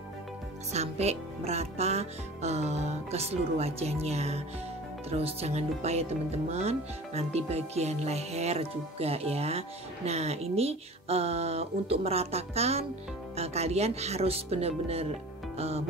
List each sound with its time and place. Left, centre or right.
0.7 s speech: right